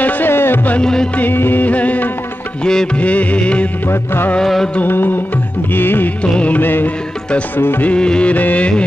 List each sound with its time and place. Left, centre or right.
0.0 s music: left
0.3 s music: left
0.7 s music: centre
1.3 s music: left
1.7 s music: left
2.6 s music: centre
3.0 s music of bollywood: left
3.9 s music: left
4.4 s music: centre
4.8 s music: left
6.2 s music of bollywood: left
6.5 s music: left
7.8 s music of bollywood: left